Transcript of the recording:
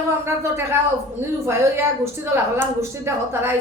আমরা তো টাকা নিরুপায় হইয়া গোষ্ঠী দলা হলাম, গোষ্ঠীর দেখো তারা।